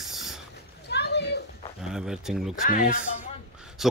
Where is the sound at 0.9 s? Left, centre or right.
Left.